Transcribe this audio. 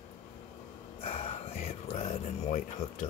I had red and white hooked up.